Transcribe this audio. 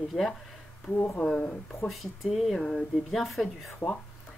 Rivière pour profiter des bienfaits du froid.